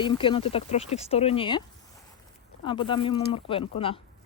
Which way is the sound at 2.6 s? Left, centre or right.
Centre.